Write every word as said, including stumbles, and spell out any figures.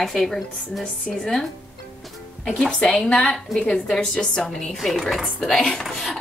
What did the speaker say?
My favorites this season. I keep saying that because there's just so many favorites that I,